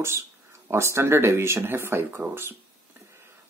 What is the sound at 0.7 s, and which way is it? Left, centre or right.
Speech, right.